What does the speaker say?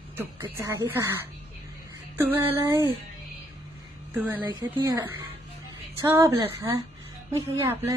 ตกกระจายค่ะ ตัวอะไร ตัวอะไรคะเนี่ย ชอบเหรอคะ ไม่ขยับเลย